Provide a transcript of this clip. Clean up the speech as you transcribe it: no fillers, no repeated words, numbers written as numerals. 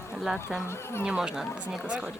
Latem nie można z niego schodzić.